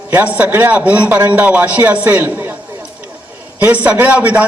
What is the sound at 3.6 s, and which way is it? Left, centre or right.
Speech, centre.